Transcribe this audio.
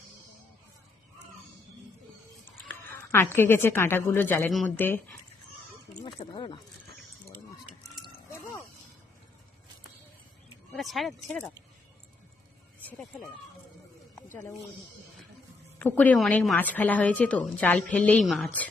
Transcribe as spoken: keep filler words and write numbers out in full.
আটকে গেছে কাঁটাগুলো জালের মধ্যে। মাছটা ধরো না, বড় মাছটা। ওটা ছেড়ে ছেড়ে দাও, ছেড়ে ফেলে দাও জলে। পুকুরে অনেক মাছ ফেলা হয়েছে তো, জাল ফেললেই মাছ।